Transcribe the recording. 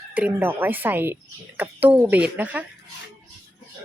เตรียมดอกไว้ใส่กับตู้เบสนะคะ